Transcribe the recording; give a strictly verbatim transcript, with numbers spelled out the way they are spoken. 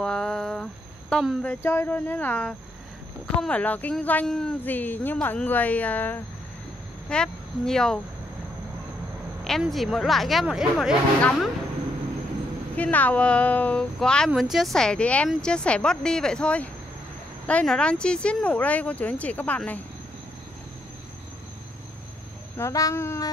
Tầm về chơi thôi nên là cũng không phải là kinh doanh gì như mọi người ghép nhiều. Em chỉ mỗi loại ghép một ít một ít ngắm. Khi nào có ai muốn chia sẻ thì em chia sẻ bớt đi vậy thôi. Đây nó đang chi chít nụ đây cô chú anh chị các bạn này. Nó đang.